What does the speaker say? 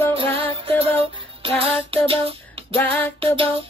Rock the boat, rock the boat, rock the boat.